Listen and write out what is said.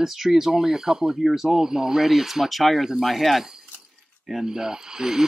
This tree is only a couple of years old and already it's much higher than my head. And they